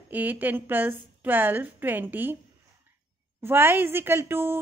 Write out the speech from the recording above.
8 and plus 12, 20. Y is equal to